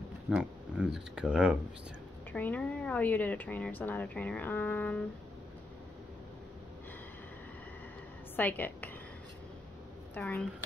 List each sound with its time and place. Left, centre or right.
0.3 s speech: centre
2.3 s speech: centre
8.4 s a woman's voice: centre
10.1 s speech: centre